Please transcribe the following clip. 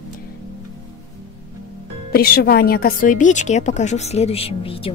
Пришивание косой бечки я покажу в следующем видео.